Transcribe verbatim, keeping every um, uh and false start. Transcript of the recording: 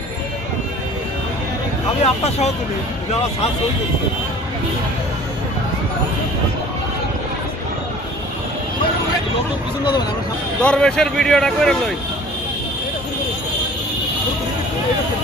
আমি আপনার সহ তুলি, যারা সাত ছবি তুলছে। দরবেশের ভিডিওটা করে লই।